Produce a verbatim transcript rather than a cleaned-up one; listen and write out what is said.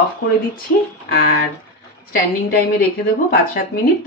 Of করে দিচ্ছি আর standing টাইমে রেখে দেবো পাঁচ সাত মিনিট।